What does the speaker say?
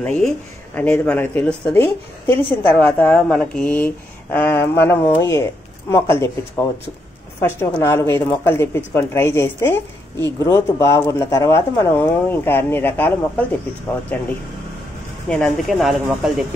ఉన్నాయి అనేది మనకు తెలుస్తుంది. తెలిసిన తర్వాత మనకి మనము మొక్కలు తెప్పించుకోవచ్చు. ఫస్ట్ ఒక 4-5 మొక్కలు తెప్పించుకొని ట్రై చేస్తే ఈ గ్రోత్ బాగున్న తర్వాత మనం ఇంకా అన్ని రకాల మొక్కలు తెప్పించుకోవచ్చండి. నేను అందుకే 4 మొక్కలు.